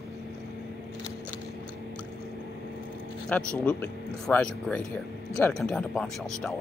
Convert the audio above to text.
Absolutely. The fries are great here. You gotta come down to Bombshell Stella.